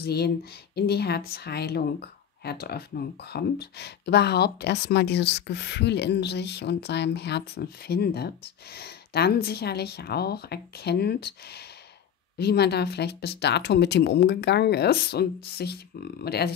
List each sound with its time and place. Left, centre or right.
0.0 s speech: left